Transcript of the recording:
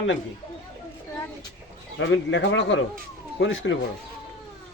নাম কি? রবিন, লেখাপড়া করো? কোন স্কুলে পড়ো?